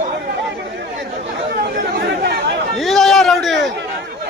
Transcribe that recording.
நீதான் ரவுடி.